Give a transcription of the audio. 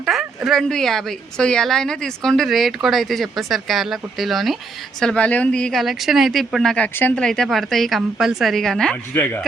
250. So ఎలా అయినా తీసుకోండి. రేట్ కూడా అయితే చెప్పేశారు కేరళ కుట్టిలోని. అసలు భలే ఉంది ఈ కలెక్షన్ అయితే. ఇప్పుడు నాకు అక్షంతలు అయితే పడతాయి కంపల్సరీగానే. మంచిదేగా.